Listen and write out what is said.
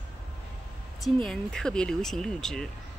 今年特别流行绿植。